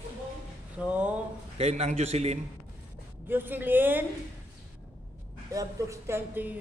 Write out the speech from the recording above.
So, Kay Nang Jocelyn. Jocelyn, I have to extend to you.